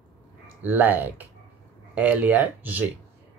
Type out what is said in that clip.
Leg, L-E-G.